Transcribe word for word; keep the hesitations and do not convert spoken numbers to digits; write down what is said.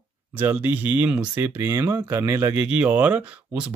जल्दी ही मुझसे प्रेम करने लगेगी और उस।